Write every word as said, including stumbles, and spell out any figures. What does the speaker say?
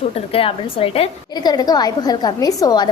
Shoot இருக்கு அப்படின்னு சொல்லிட்டு இருக்கிறதுக்கு வாய்ப்புகள் கம்மி. ஸோ அதை.